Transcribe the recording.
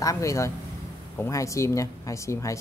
8 GB thôi, cũng hai sim nha, hai sim.